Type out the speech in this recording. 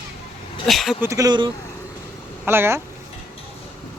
కుతుకులూరు అలాగా.